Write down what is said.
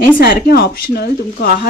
हें सारकें ऑप्शनल, तुमकां आहा.